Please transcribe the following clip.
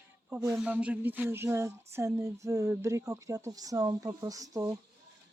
Powiem Wam, że widzę, że ceny w Brico kwiatów są po prostu.